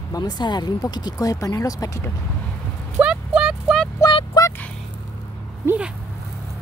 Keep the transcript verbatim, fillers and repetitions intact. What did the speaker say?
Vamos a darle un poquitico de pan a los patitos. Cuac, cuac, cuac, cuac, cuac. Mira.